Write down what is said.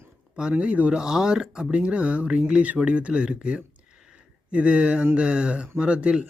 பாருங்கள், இது ஒரு ஆர் அப்படிங்கிற ஒரு இங்கிலீஷ் வடிவத்தில் இருக்குது. இது அந்த மரத்தில்.